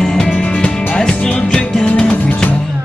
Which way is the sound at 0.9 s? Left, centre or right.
Centre.